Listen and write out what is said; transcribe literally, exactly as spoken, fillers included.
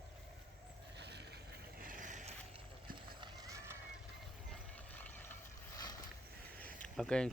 Okay.